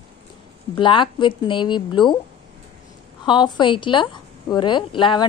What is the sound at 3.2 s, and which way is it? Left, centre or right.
A woman's voice, centre.